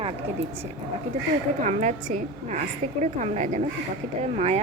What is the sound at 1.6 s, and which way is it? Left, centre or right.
A woman's voice, right.